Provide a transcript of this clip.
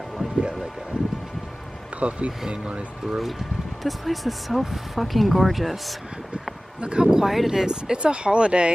One's got like a puffy thing on his throat. This place is so fucking gorgeous. Look how quiet it is. It's a holiday.